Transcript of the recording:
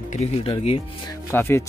3 seater की काफ़ी।